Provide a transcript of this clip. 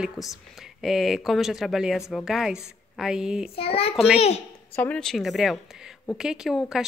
Como eu já trabalhei as vogais, aí... Como é que... Só um minutinho, Gabriel. O que que o